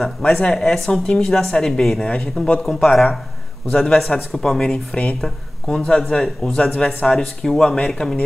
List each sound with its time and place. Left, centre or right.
0.2 s a woman's voice: centre
1.0 s a woman's voice: centre
2.6 s a woman's voice: centre
5.7 s a woman's voice: centre
5.9 s a woman's voice: centre
6.2 s speech: centre
6.7 s a woman's voice: centre